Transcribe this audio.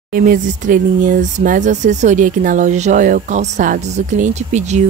E minhas estrelinhas, mais assessoria aqui na loja Joel Calçados. O cliente pediu